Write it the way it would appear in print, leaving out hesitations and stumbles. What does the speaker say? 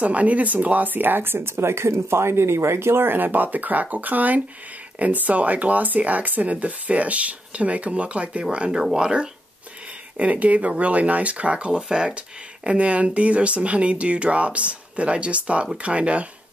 I needed some glossy accents, but I couldn't find any regular, and I bought the crackle kind. And so I glossy accented the fish to make them look like they were underwater. And it gave a really nice crackle effect. And then these are some honeydew drops that I just thought would kind of